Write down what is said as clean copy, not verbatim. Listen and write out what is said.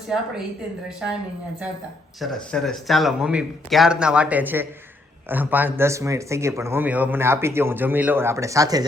પછી આપણે હિતેન્દ્ર શાહને ત્યાં જતા. સરસ સરસ. ચાલો, મમ્મી ક્યારના વાટે છે, 5-10 મિનિટ થઈ ગઈ, પણ મમ્મી હવે મને આપી દો, હું જમી લઉં, આપણે સાથે.